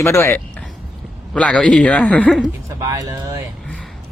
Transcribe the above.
มาด้วย เวลาเก้าอี้มา กินสบายเลย